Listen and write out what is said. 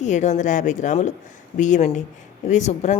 750 గ్రాములు బియ్యం అండి. ఇవి శుభ్రంగా.